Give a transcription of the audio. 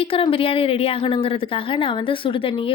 சீக்கிரம் பிரியாணி ரெடி ஆகணுங்கிறதுக்காக நான் வந்து சுடுதண்ணியே